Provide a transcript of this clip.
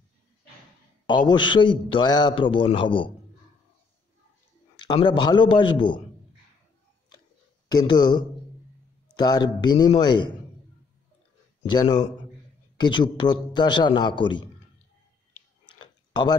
অবশ্যই দয়াপ্রবণ হব। আমরা ভালোবাসব, কিন্তু তার বিনিময়ে যেন কিছু প্রত্যাশা না করি। আবার।